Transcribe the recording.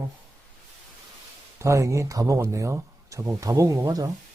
다행히 다 먹었네요. 잠깐만, 다 먹은 거 맞아?